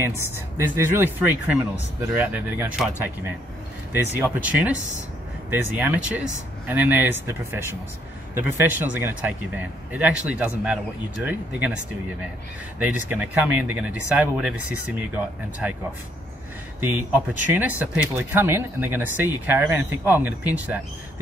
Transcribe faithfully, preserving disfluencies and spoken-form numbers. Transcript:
There's, there's really three criminals that are out there that are gonna try to take your van. There's the opportunists, there's the amateurs, and then there's the professionals. The professionals are gonna take your van. It actually doesn't matter what you do, they're gonna steal your van. They're just gonna come in, they're gonna disable whatever system you got and take off. The opportunists are people who come in and they're gonna see your caravan and think, oh, I'm gonna pinch that.